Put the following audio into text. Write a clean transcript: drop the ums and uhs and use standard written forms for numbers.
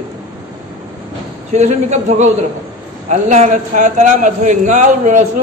ꯁꯤꯗꯁꯨ ꯃꯤꯀꯞ ꯊꯣꯛꯍꯧꯗ꯭ꯔꯕ꯫ ꯑꯜꯂꯥꯍꯅ ꯊꯥ 11 ꯉꯥꯎꯔꯨꯔꯁꯨ꯫